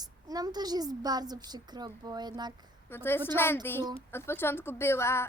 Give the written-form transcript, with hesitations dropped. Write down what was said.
Nam też jest bardzo przykro, bo jednak od No to jest początku. Mandy. Od początku była.